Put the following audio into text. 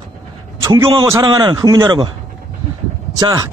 존경하고 사랑하는 국민 여러분. 자.